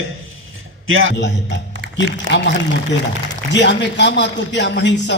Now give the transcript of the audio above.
त्या हेता की आम्हान मोतेरा जी आमे काम आतो ते आम्हा हिस्सा.